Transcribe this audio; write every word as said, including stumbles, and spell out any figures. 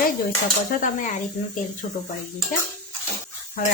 જોઈ શકો છો તમે, આ રીતનું તેલ છૂટું પડી ગયું છે. હવે.